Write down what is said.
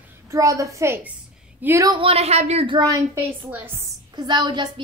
Draw the face. You don't want to have your drawing faceless, because that would just be